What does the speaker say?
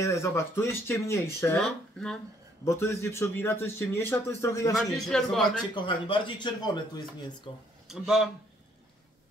Zobacz, tu jest ciemniejsze, No, no. bo tu jest wieprzowina, to jest ciemniejsze, a to jest trochę jaśniejsze. Czerwone. Zobaczcie, kochani, bardziej czerwone tu jest mięsko. Bo.